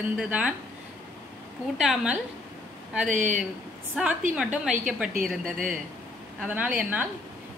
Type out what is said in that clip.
தான் பூட்டாமல் அது சாத்தி மட்டும் வைக்கப்பட்டிருந்தது. அதனால் என்னால்.